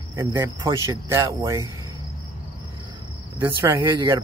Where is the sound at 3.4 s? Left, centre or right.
Right.